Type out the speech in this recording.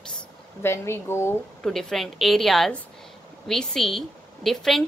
When we go to different areas, we see different